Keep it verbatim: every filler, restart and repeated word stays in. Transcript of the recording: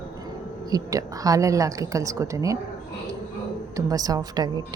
ಹಿಟ್ಟು ಹಾಲಲ್ಲಿ ಹಾಕಿ ಕಲಿಸ್ಕೋತೀನಿ, ತುಂಬ ಸಾಫ್ಟಾಗಿ.